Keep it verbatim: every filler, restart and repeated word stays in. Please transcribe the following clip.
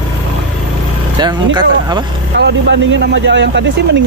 Dan kata Ini kalau, apa? Kalau dibandingin sama jalan yang tadi sih mending.